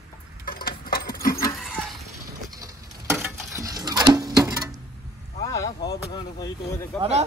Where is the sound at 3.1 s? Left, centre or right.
Centre.